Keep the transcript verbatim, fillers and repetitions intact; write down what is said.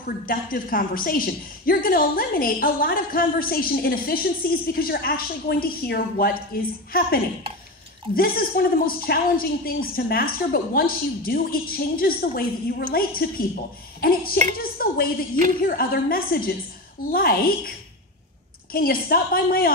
Productive conversation. You're gonna eliminate a lot of conversation inefficiencies because you're actually going to hear what is happening. This is one of the most challenging things to master, but once you do, it changes the way that you relate to people. And it changes the way that you hear other messages, like, can you stop by my